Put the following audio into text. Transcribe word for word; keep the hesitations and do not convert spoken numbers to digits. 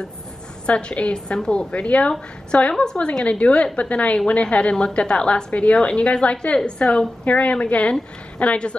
It's such a simple video. So I almost wasn't gonna do it, but then I went ahead and looked at that last video and you guys liked it, so here I am again. And I just